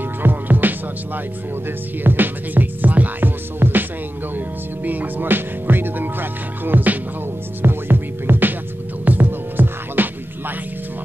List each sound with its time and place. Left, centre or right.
0.2 s music: right
4.8 s music: right